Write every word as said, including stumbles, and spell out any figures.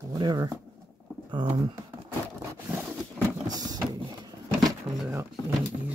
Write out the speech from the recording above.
Whatever. Um, let's see. This comes out any easier.